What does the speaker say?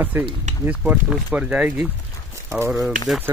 से इस पर से उस पर जाएगी। और देख सकते।